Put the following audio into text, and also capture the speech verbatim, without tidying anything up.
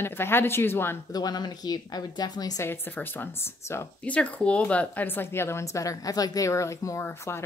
If I had to choose one, the one I'm gonna keep, I would definitely say it's the first ones. So these are cool, but I just like the other ones better. I feel like they were like more flattering.